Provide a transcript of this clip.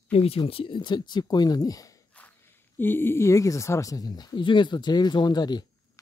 여기 지금 짓고 있는 여기서 살았어야 된다. 이 중에서도 제일 좋은 자리.